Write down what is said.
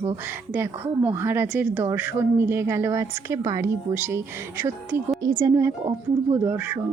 দেখো মহারাজের দর্শন মিলে গেল আজকে বাড়ি বসেই। সত্যি গো, এ যেন এক অপূর্ব দর্শন।